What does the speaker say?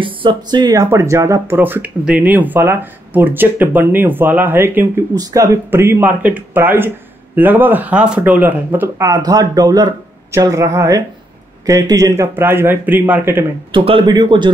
सबसे यहाँ पर ज़्यादा प्रॉफिट देने वाला प्रोजेक्ट बनने वाला है, क्योंकि उसका भी pre market price लगभग $0.5 है, मतलब आधा डॉलर चल रहा है कैटिजेन का प्राइस भाई प्री मार्केट में। तो कल वीडियो को जरूर।